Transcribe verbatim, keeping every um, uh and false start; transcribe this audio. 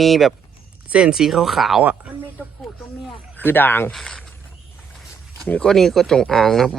มีแบบเส้นสีขาวๆอ่ะ มันมีตัวผู้ตัวเมีย คือด่าง นี่ก็นี่ก็จงอางนะครับ